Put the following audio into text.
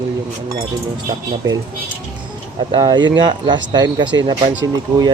Yung ano natin, yung stock na bell. At yun nga, last time kasi napansin ni Kuya.